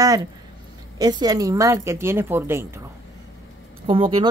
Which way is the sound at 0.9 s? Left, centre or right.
Centre.